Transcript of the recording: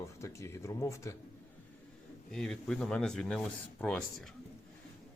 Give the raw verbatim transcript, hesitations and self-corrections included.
Такі гідромуфти. І відповідно в мене звільнилось простір.